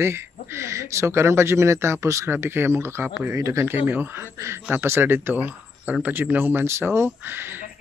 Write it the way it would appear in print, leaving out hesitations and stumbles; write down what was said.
So karon pa jud mi natapos, grabe kay among kakapoy. Ay, daghan kay mi oh. Tapas ra didto oh. Karon pa jud na human, so.